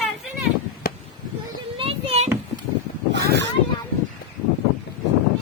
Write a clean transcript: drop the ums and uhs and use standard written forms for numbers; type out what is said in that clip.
Gelsene. Görünmezim.